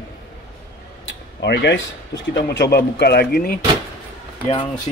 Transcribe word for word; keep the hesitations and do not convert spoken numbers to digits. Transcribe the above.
Alright guys, terus kita mau coba buka lagi nih yang si.